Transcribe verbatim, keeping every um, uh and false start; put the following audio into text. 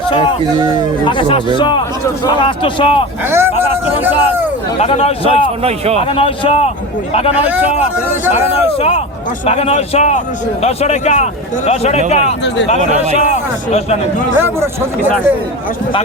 এক কেজির উপর হবে। সাতশো, বাঘা আটশো, বাঘা আটশো পঞ্চাশ, বাঘা নয়শো, নয়শো। বাঘা নয়শো, বাঘা নয়শো, বাঘা নয়শো, বাঘা নয়শো, দশশো টাকা, দশশো টাকা, বাঘা নয়শো, দশটা।